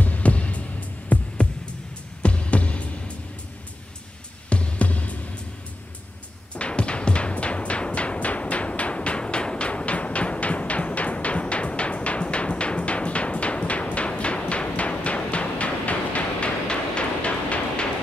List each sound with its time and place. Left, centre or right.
0.0 s music: left
1.0 s heart sounds: left
2.2 s music: left
4.5 s music: left
6.5 s music: left